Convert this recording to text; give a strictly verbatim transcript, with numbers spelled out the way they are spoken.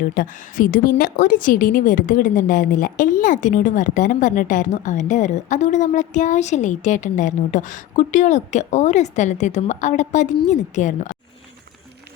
കേട്ടോ. ഫിദു പിന്നെ ഒരു ചെടീനെ വെറുതെ വിടുന്നുണ്ടായിരുന്നില്ല. എല്ലാത്തിനോടും വർത്താനം പറഞ്ഞിട്ടായിരുന്നു അവന്റെ വരവ്. അതുകൊണ്ട് നമ്മൾ അത്യാവശ്യം ലേറ്റ് ആയിട്ടുണ്ടായിരുന്നു കേട്ടോ. കുട്ടികളൊക്കെ ഓരോ സ്ഥലത്തെത്തുമ്പോൾ അവിടെ പതിഞ്ഞ് നിൽക്കുകയായിരുന്നു.